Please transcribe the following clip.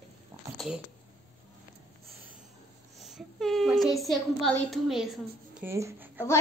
Aqui. Vai ser com palito mesmo. Aqui.